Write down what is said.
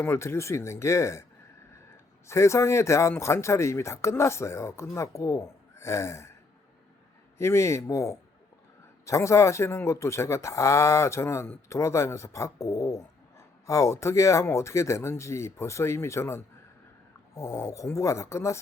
드릴 수 있는 게 세상에 대한 관찰이 이미 다 끝났어요. 끝났고, 예. 이미 뭐 장사하시는 것도 제가 다 저는 돌아다니면서 봤고, 아, 어떻게 하면 어떻게 되는지 벌써 이미 저는 공부가 다 끝났어요.